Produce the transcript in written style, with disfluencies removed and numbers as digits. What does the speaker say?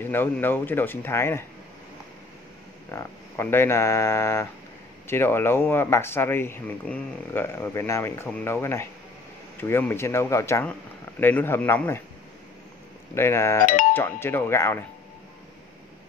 Nấu chế độ sinh thái này. Đó. Còn đây là chế độ nấu bạc sari, mình cũng ở Việt Nam mình không nấu cái này, chủ yếu mình sẽ nấu gạo trắng. Đây nút hâm nóng này, đây là chọn chế độ gạo này.